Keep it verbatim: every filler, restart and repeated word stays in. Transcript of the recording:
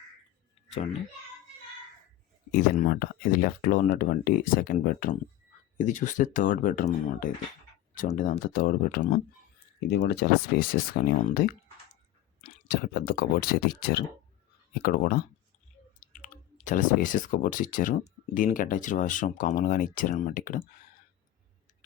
చూడండి, ఇదనమాట. ఇది లెఫ్ట్లో ఉన్నటువంటి సెకండ్ బెడ్రూమ్. ఇది చూస్తే థర్డ్ బెడ్రూమ్ అనమాట ఇది. చూడండి, ఇదంతా థర్డ్ బెడ్రూమ్. ఇది కూడా చాలా స్పేసెస్గానే ఉంది. చాలా పెద్ద కబోర్డ్స్ అయితే ఇచ్చారు. ఇక్కడ కూడా చాలా స్పేసెస్ కబోర్డ్స్ ఇచ్చారు. దీనికి అటాచ్డ్ వాష్రూమ్ కామన్గానే ఇచ్చారనమాట ఇక్కడ.